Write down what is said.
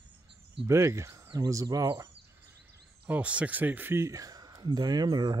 Big. It was about, 6-8 feet in diameter.